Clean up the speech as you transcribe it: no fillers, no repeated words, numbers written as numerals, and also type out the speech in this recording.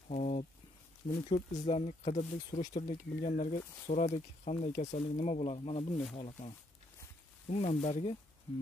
Xo'p, buni ko'p izlandik, qidirdik, surishtirdik, bilganlarga so'radik, qanday kasallik, nima bo'ladi. Mana bunday holat mana. Umuman bargi.